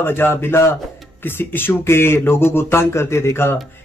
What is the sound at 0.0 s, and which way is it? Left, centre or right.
A man's voice, left.